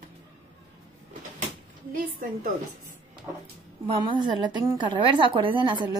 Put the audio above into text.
Listo, entonces vamos a hacer la técnica reversa. Acuérdense en hacerlo.